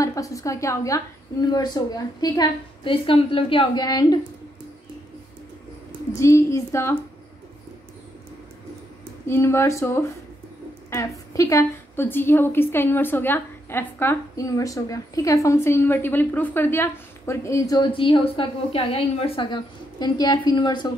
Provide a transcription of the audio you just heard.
हमारे पास उसका क्या हो गया, इनवर्स हो गया, ठीक है। तो इसका मतलब क्या हो गया, and G is the inverse of F, ठीक है। तो जी है वो किसका इनवर्स हो गया, एफ का इनवर्स हो गया, ठीक है। Function invertible proof कर दिया और जो जी है उसका वो क्या आ गया, इनवर्स आ गया, यानी कि एफ इनवर्स।